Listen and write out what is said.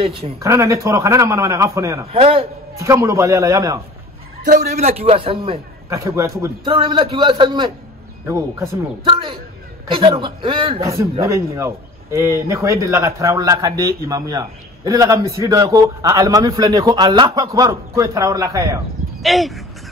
Kana na ne tɔɔrɔ, kana na manamanakan fɔ ne ɲɛna. T'i ka molobaliya la, y'a mɛn wa? Tarawele, i bɛna keguya san jumɛn? Ka keguya cogo di? Tarawele, i bɛna keguya san jumɛn? Ne ko Kasimu. Tarawele, e t'a dɔn Kasimu, ne bɛ ɲininka o. Ne ko e delila ka Tarawelelaka den imamuya? E delila ka misiri dɔ ye ko a alimami filɛ nin ye ko Alahu akubaru, k'o ye Tarawelelaka ye wa?